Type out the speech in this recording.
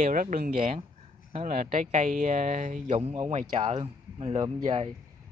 Rất đơn giản, đó là trái cây rụng ở ngoài chợ mình lượm về.